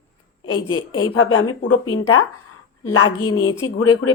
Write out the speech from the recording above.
এই যে এইভাবে আমি পুরো পিনটা লাগিয়ে নিয়েছি, ঘুরে ঘুরে।